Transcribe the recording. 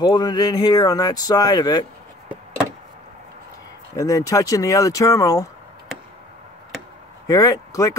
Holding it in here on that side of it, and then touching the other terminal. Hear it? Click,